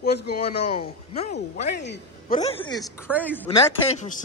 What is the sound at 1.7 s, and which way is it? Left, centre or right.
Speech, left.